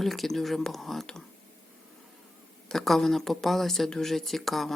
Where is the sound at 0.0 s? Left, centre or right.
Centre.